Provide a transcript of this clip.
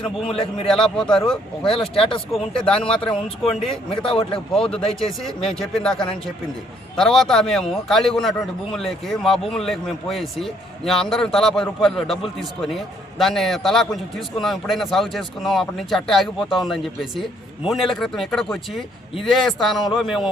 భూముల్లోకి మీరు ఎలా పోతారు? ఒకవేళ స్టేటస్ కో ఉంటే దాన్ని మాత్రమే ఉంచుకోండి, మిగతా వాటిలోకి పోవద్దు దయచేసి, మేము చెప్పిన దాకానని చెప్పింది. తర్వాత మేము ఖాళీగా ఉన్నటువంటి భూముల్లోకి మా భూముల్లోకి మేము పోయేసి మేము అందరం తలా 10 రూపాయలు డబ్బులు తీసుకొని దాన్ని తలా కొంచెం తీసుకుందాం, ఎప్పుడైనా సాగు చేసుకుందాం, అప్పటి నుంచి అట్టే ఆగిపోతా ఉందని చెప్పేసి 3 నెలల క్రితం ఇక్కడికి వచ్చి ఇదే స్థానంలో మేము.